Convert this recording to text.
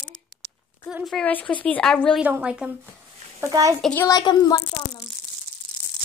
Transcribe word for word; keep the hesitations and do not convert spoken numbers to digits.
Gluten-free Rice Krispies, I really don't like them. But guys, if you like them, munch on them.